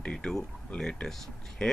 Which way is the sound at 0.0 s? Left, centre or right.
Centre.